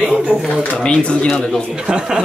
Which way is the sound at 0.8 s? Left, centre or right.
Left.